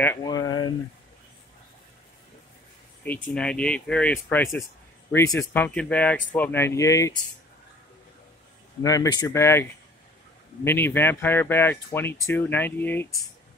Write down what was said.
That one, $18.98. Various prices. Reese's pumpkin bags, $12.98. Another mixture bag, mini vampire bag, $22.98.